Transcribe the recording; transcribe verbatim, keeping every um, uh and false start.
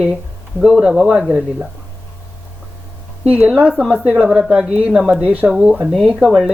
ಗೌರವವಾಗಿರಲಿಲ್ಲ. ಈ ಎಲ್ಲ ಸಮಸ್ಯೆಗಳ ಹೊರತಾಗಿ ನಮ್ಮ ದೇಶವು ಅನೇಕ ಒಳ್ಳೆಯ.